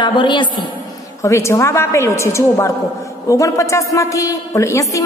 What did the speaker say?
બરાબર 80. હવે જવાબ આપેલો છે, જુઓ બાળકો, 49માંથી ઓલો 80.